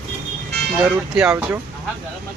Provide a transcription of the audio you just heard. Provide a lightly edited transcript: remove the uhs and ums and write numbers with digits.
જરૂરથી આવજો.